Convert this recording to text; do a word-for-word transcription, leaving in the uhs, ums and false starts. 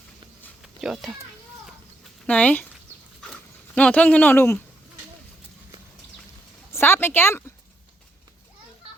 จวดเถอะ ไหน หน่อเทิงคือหน่อลุม ซับไหมแก้ม